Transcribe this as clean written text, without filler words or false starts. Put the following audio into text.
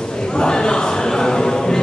No.